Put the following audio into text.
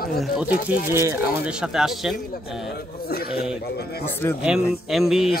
অতিথি যে আমাদের সাথে আসছেন, MB।